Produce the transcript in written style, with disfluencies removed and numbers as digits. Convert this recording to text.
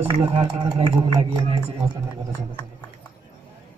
सल्लाहकार चेतन राईज्यूको लागि एनआइएनसी हस्तान्तरण गर्दछौँ।